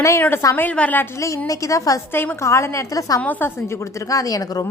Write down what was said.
ஆனால் என்னோட சமையல் வரலாற்றில் இன்னைக்கு தான் ஃபர்ஸ்ட் டைம் காலை நேரத்தில் சமோசா செஞ்சு கொடுத்துருக்கேன். அது எனக்கு ரொம்ப